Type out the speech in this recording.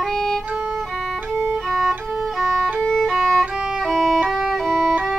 (no speech)